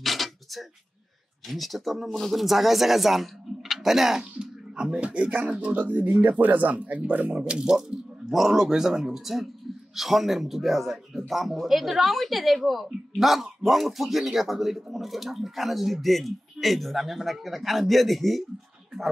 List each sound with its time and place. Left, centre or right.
0.0 s a sound: centre
1.5 s a man's voice: centre; by 7.3 s right
7.3 s a man's voice: centre